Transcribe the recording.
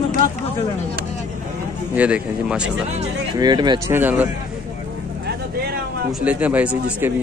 ये देखें जी माशाल्लाह वेट में अच्छे हैं जानवर। पूछ लेते हैं भाई से जिसके भी।